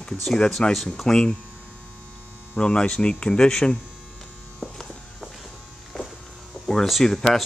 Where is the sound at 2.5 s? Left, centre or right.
Left.